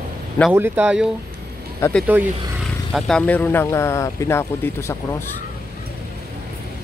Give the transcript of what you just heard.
Nahuli tayo. At ito at meron ng pinako dito sa cross.